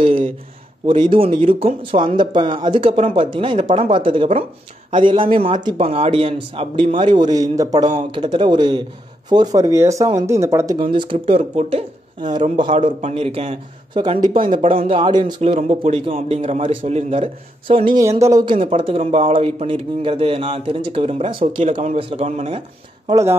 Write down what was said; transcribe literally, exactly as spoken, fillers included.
ஒரு இது ஒன்று இருக்கும். ஸோ அந்த ப அதுக்கப்புறம் பார்த்தீங்கன்னா இந்த படம் பார்த்ததுக்கப்புறம் அது எல்லாமே மாற்றிப்பாங்க ஆடியன்ஸ். அப்படி மாதிரி ஒரு இந்த படம் கிட்டத்தட்ட ஒரு ஃபோர் ஃபைவ் இயர்ஸாக வந்து இந்த படத்துக்கு வந்து ஸ்கிரிப்ட் ஒர்க் போட்டு ரொம்ப ஹார்ட் ஒர்க் பண்ணியிருக்கேன். ஸோ கண்டிப்பாக இந்த படம் வந்து ஆடியன்ஸ்க்குள்ளே ரொம்ப பிடிக்கும் அப்படிங்கிற மாதிரி சொல்லியிருந்தார். ஸோ நீங்கள் எந்த அளவுக்கு இந்த படத்துக்கு ரொம்ப ஆவலாக வெயிட் பண்ணியிருக்கீங்கிறது நான் தெரிஞ்சுக்க விரும்புகிறேன். ஸோ கீழே கமெண்ட் பாக்ஸில் கமெண்ட் பண்ணுங்கள். அவ்வளோதான்.